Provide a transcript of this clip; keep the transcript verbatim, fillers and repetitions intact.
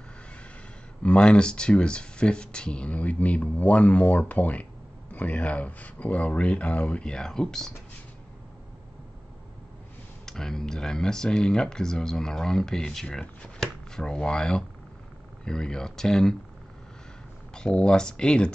Minus two is fifteen. We'd need one more point. We have, well, re, uh, yeah, oops. I'm, did I mess anything up? 'Cause I was on the wrong page here for a while. Here we go. ten plus eight.